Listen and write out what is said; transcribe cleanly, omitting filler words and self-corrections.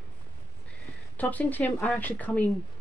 Topsy and Tim are actually coming.